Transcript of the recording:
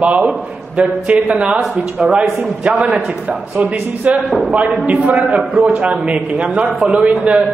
About the Chetanas which arise in Javana Chitta. So this is a quite a different approach I am making. I'm not following the